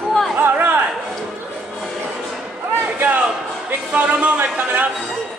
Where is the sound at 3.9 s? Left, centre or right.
Right.